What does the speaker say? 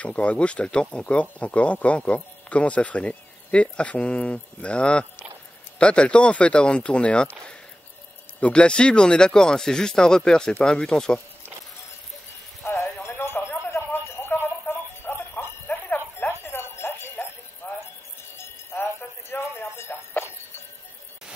Encore à gauche, t'as le temps, encore, encore, encore, encore. Commence à freiner. Et à fond. Ben, t'as le temps en fait avant de tourner. Hein. Donc la cible, on est d'accord, hein, c'est juste un repère, c'est pas un but en soi. Voilà, allez, emmène-le encore, viens un peu vers moi, encore, avance, avance, un peu de frein, lâchez l'avant, lâchez l'avant, lâchez, lâchez, voilà. Ah, ça c'est bien, mais un peu tard.